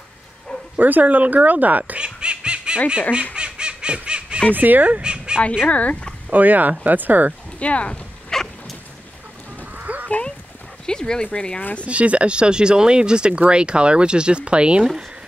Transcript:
Where's our little girl duck? Right there. You see her? I hear her. Oh yeah, that's her. Yeah. Okay. She's really pretty, honestly. She's only just a gray color, which is just plain.